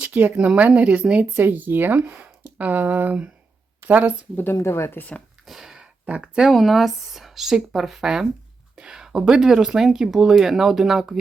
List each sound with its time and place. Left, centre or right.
0.0 s a sound: right
0.4 s speech: right
1.4 s speech: right
2.4 s speech: right
4.4 s speech: left
5.5 s a sound: centre
6.1 s speech: right
6.5 s speech: centre